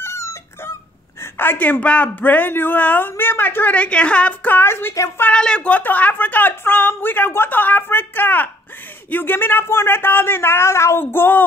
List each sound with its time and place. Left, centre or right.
0.0 s dog: left
1.2 s a man's voice: left
5.3 s a man's voice: centre; by 11.4 s left